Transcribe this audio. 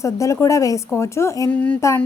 సొద్దలు కూడా వేసుకోవచ్చు. ఎంత.